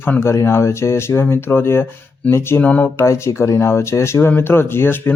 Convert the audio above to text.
કરીને આવે છે. એ સિવાય મિત્રો, જે નીચીનોનું ટાઈચી કરીને આવે છે. એ સિવાય મિત્રો, જીએસપી.